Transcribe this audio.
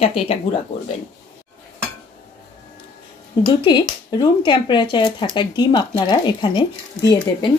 এটা গুঁড়া করবেন। দুটি রুম টেম্পারেচারে থাকা ডিম আপনারা এখানে দিয়ে দেবেন।